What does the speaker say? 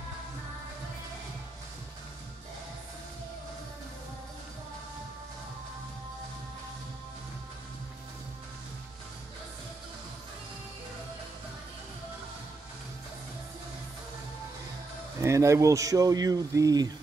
And I will show you the